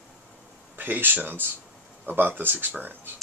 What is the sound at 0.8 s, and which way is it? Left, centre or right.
Speech, right.